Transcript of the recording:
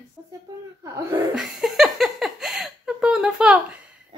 Оце помахав. Напевно, фау.